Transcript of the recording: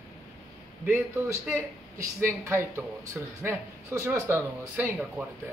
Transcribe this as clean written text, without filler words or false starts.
冷凍して自然解凍するんですね。そうしますと繊維が壊れて。